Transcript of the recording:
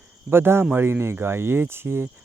બધા મળીને ગાઈએ છીએ.